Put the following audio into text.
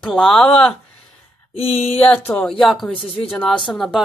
Plava. I eto, jako mi se sviđa naslovna, baš.